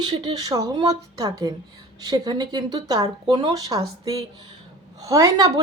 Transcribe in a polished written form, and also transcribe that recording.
সেটা সহমত থাকেন, সেখানে কিন্তু তার কোনো শাস্তি হয় না।